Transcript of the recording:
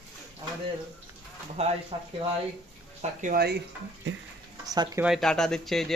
আমাদের ভাই সাক্ষী ভাই, সাক্ষী ভাই, সাক্ষী ভাই টাটা দিচ্ছে। এই যে।